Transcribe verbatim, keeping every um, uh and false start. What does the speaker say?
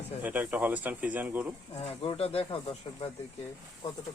এটা একটা Holstein Friesian গরু। হ্যাঁ, গরুটা দেখাও দর্শক ভাইদেরকে কতটা।